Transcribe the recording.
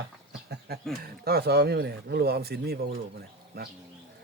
ธ.ก.ส. มีบ่เนี่ย บ่รู้ว่าออมสินมีบ่ บ่รู้บ่เนี่ยนะ